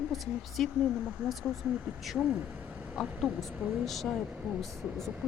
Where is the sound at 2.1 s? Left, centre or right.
Right.